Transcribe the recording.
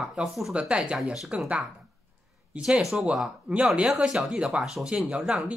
要付出的代价也是更大的。以前也说过啊，你要联合小弟的话，首先你要让利。